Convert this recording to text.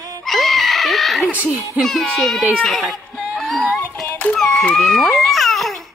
Kijk, ik zie even deze gepakt. Vind je die mooi?